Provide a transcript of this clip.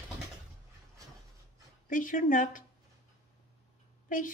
Beetje nat. Beetje.